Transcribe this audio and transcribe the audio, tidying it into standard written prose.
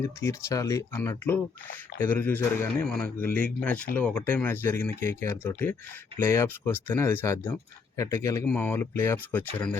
తీర్చాలి అన్నట్లు ఎదురు చూశారు. కానీ మనకు లీగ్ మ్యాచ్లో ఒకటే మ్యాచ్ జరిగింది కేకేఆర్ తోటి. ప్లే ఆఫ్స్కి వస్తేనే అది సాధ్యం. ఎట్టకేలకి మా వాళ్ళు ప్లే ఆఫ్స్కి వచ్చారండి.